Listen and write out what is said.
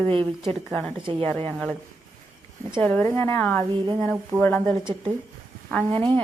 വേവിച്ചെടുക്കുകയാണ് കേട്ടോ ചെയ്യാറ് ഞങ്ങൾ. ചിലവരിങ്ങനെ ആവിയിൽ ഇങ്ങനെ ഉപ്പ് വെള്ളം തെളിച്ചിട്ട് അങ്ങനെ.